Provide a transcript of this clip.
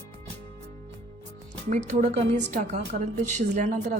मीठ थोडं कमीच टाका, कारण ते शिजल्यानंतर.